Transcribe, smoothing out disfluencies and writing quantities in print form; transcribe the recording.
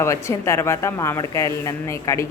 వచ్చిన తర్వాత మామిడికాయలన్నీ కడిగి.